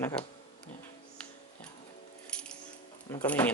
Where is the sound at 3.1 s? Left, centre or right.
Centre.